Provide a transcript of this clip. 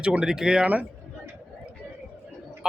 കൊണ്ടിരിക്കുകയാണ്.